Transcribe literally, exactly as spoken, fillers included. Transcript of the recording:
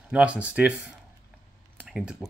Nice and stiff. You can